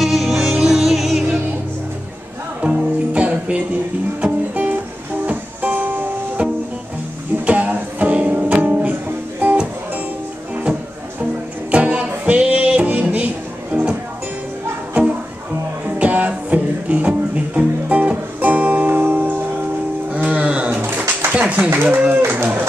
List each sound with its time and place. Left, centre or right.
0.0 s music: centre
2.6 s music: right
7.4 s music: right
10.5 s music: centre
16.0 s music: right
21.3 s a sound: right